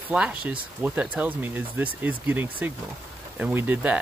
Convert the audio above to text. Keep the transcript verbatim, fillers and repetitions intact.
Flashes, what that tells me is this is getting signal, and we did that.